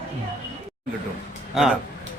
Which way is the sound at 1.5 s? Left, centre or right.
Centre.